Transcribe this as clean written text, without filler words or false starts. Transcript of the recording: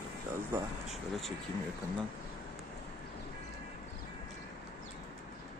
Biraz daha şöyle çekeyim yakından.